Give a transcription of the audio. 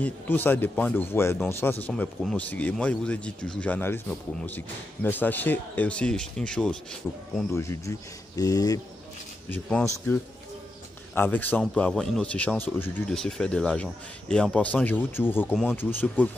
Tout ça dépend de vous. Hein. Donc ça, ce sont mes pronostics. Et moi, je vous ai dit toujours, j'analyse mes pronostics. Mais sachez aussi une chose, le coupon d'aujourd'hui. Et je pense que avec ça, on peut avoir une autre chance aujourd'hui de se faire de l'argent. Et en passant, je vous toujours recommande toujours ce code.